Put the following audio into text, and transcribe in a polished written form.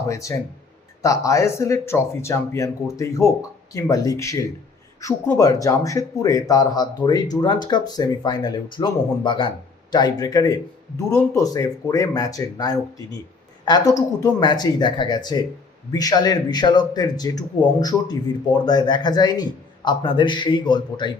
হয়েছেন। তা আইএসএল এর ট্রফি চ্যাম্পিয়ন করতেই হোক কিংবা লিগ শিল্ড। শুক্রবার জামশেদপুরে তার হাত ধরেই ডুরান্ড কাপ সেমিফাইনালে উঠল মোহনবাগান। টাইব্রেকারে দুরন্ত সেভ করে ম্যাচের নায়ক তিনি। এতটুকু তো ম্যাচেই দেখা গেছে, বিশালের বিশালত্বের যেটুকু অংশ টিভির পর্দায় দেখা যায়নি, আপনাদের সেই গল্পটাই।